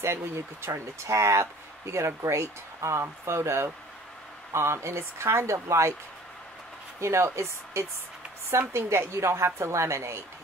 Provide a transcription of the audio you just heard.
Said, when you could turn the tab, you get a great photo. And it's kind of like, you know, it's something that you don't have to laminate.